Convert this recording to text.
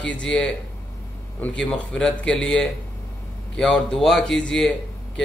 कीजिए उनकी मग़फ़िरत के लिए कि और दुआ कीजिए कि।